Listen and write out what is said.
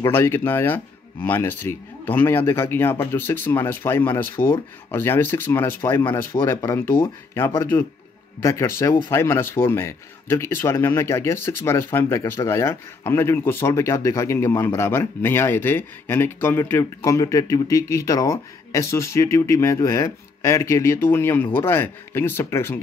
बढ़ा ये कितना आया -3। तो हमने यहाँ देखा कि यहाँ पर जो 6 - 5 - 4 और यहाँ पे 6 - 5 - 4 है, परंतु यहाँ पर जो ब्रैकेट्स है वो 5 - 4 में है, जबकि इस वाले में हमने क्या किया 6 - 5 ब्रैकेट्स लगाया। हमने जो इनको सॉल्व किया देखा कि इनके मान बराबर नहीं आए थे, यानी कि कम्यूटेटिविटी की तरह एसोसिएटिविटी में जो है ऐड के लिए तो वो नियम हो रहा है, लेकिन सब्ट्रैक्शन।